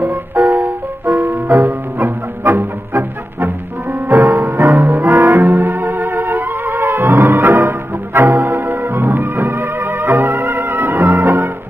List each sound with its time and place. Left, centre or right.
0.5 s music: right
5.2 s music: right